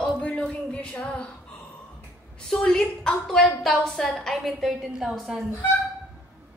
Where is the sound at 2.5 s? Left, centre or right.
Centre.